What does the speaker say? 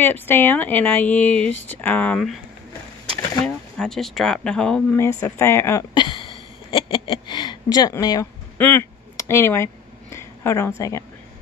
Strips down, and I used, well, I just dropped a whole mess of junk mail. Anyway, hold on a second.